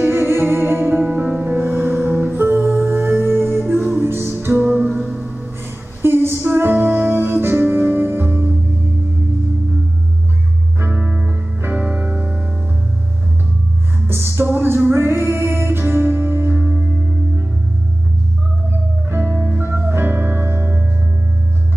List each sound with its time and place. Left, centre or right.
0.1 s music: right
4.8 s music: centre
5.2 s music: centre
6.0 s female singing: right
6.4 s music: right
10.9 s music: centre
14.0 s music: right
19.0 s music: right